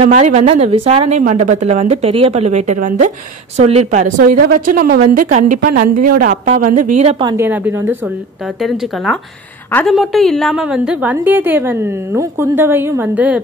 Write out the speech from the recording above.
இந்த மாதிரி வந்து அந்த விசாரணை மண்டபத்துல வந்து பெரிய பழுவேட்டர் வந்து சொல்லியிருப்பாரு. ஸோ இதை வச்சு நம்ம வந்து கண்டிப்பா நந்தினியோட அப்பா வந்து வீரபாண்டியன் அப்படின்னு வந்து தெரிஞ்சுக்கலாம். அது மட்டும் இல்லாம வந்து வந்தியத்தேவனும் குந்தவையும் வந்து